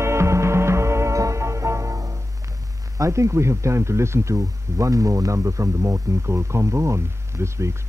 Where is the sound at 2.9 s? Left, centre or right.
Right.